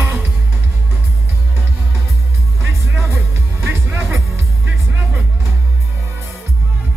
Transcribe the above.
Next level, next level, next level.